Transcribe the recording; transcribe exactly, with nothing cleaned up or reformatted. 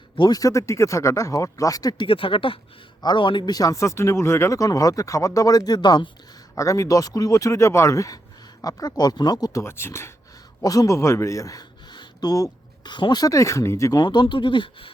ভবিষ্যতে টিকে থাকাটা, রাষ্ট্রের টিকে থাকাটা আরও অনেক বেশি আনসাস্টেনেবল হয়ে গেল। কারণ ভারতের খাবার দাবারের যে দাম আগামী দশ কুড়ি বছরে যা বাড়বে, আপনারা কল্পনাও করতে পারছেন না, অসম্ভবভাবে বেড়ে যাবে। তো সমস্যাটা এখানেই যে গণতন্ত্র যদি